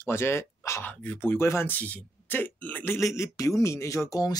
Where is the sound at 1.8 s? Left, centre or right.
Left.